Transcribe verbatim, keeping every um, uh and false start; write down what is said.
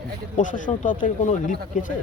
প্রশাসনের তরফ থেকে কোনো রিলিফ গেছে?